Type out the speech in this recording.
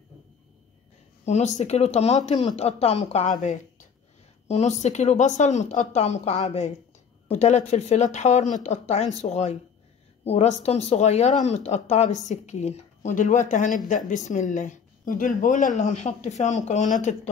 ونص كيلو طماطم متقطع مكعبات، ونص كيلو بصل متقطع مكعبات، وتلات فلفلات حار متقطعين صغير، وراس توم صغيرة متقطعة بالسكين. ودلوقتي هنبدأ بسم الله. ودي البولة اللي هنحط فيها مكونات.